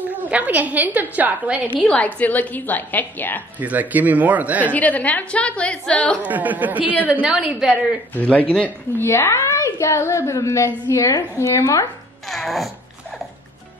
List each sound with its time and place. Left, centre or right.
0.0 s a woman's voice: right
2.0 s a woman's voice: left
3.5 s speech: right
4.7 s a woman's voice: left
6.2 s speech: right
7.3 s a woman's voice: centre
8.1 s a woman's voice: left
9.0 s a woman's voice: left
12.3 s zipper: centre